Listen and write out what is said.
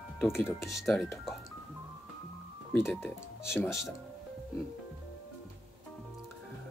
ドキドキしたりとか見ててしました。うん。